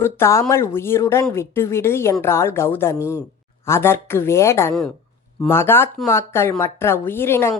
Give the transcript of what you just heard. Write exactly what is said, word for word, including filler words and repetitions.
துன்புறுத்தாமல் உயிருடன் விட்டுவிடு என்றாள் கௌதமி. அதற்கு வேடன், மகாத்மாக்கள் மற்ற உயிரினங்.